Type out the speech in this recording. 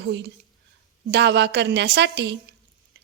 होईल. दावा करण्यासाठी.